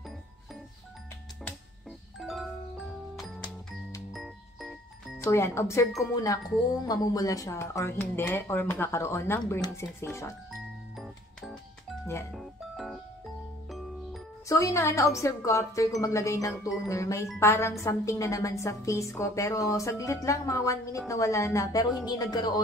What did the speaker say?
So, yan. Observe ko muna kung mamumula siya or hindi, or magkakaroon ng burning sensation. Yan. So, yun na nga, na-observe ko after ko maglagay ng toner, may parang something na naman sa face ko. Pero, saglit lang, mga 1 minute na wala na. Pero, hindi nagkaroon